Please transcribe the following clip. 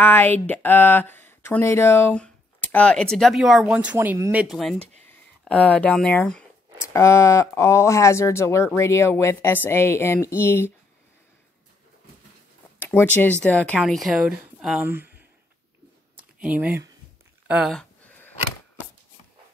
Tornado. It's a WR120 Midland down there. All hazards alert radio with SAME, which is the county code. Anyway.